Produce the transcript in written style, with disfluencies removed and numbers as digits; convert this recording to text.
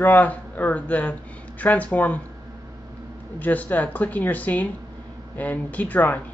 Draw or the transform, just click in your scene and keep drawing.